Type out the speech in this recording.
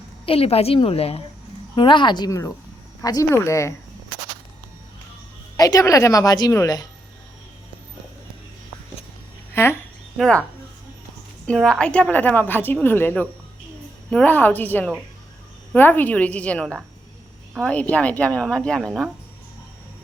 အေးလေဘာကြည့်မလို့လဲ။နိုရာဟာကြည့်မလို့ဘာကြည့်မလို့လဲ။အဲ့တက်ဘလက်ထဲမှာဘာကြည့်မလို့လဲဟမ်နိုရာနိုရာအဲ့တက်ဘလက်ထဲမှာဘာကြည့်မလို့လဲလို့နိုရာဟာကိုကြည့်ချင်လို့နိုရာဗီဒီယိုတွေကြည့်ချင်လို့လား။အော်အေးပြမယ်ပြမယ်မမပြမယ်နော်။